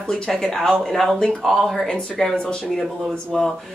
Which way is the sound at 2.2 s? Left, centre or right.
Centre.